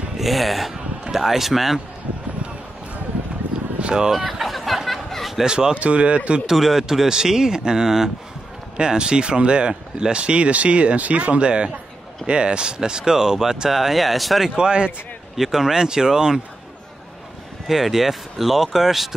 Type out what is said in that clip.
Yeah, the Iceman. So let's walk to the sea and yeah, and see from there. Let's see the sea and see from there. Yes, let's go. But yeah, it's very quiet. You can rent your own. Here they have lockers.